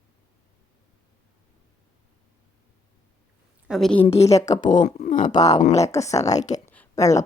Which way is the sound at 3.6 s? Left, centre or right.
Centre.